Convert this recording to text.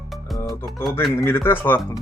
Тобто 1 мілітесла.